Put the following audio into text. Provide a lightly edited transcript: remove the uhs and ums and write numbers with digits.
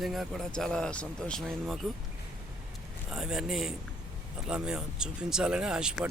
నిజంగా కూడా చాలా సంతోషమైంది మాకు. అవన్నీ అట్లా మేము చూపించాలని ఆశపడ్డాం.